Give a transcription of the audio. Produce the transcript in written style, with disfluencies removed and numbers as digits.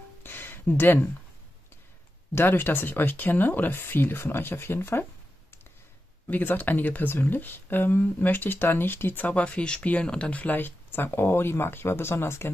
Denn dadurch, dass ich euch kenne, oder viele von euch auf jeden Fall, wie gesagt, einige persönlich, möchte ich da nicht die Zauberfee spielen und dann vielleicht sagen, oh, die mag ich aber besonders gerne.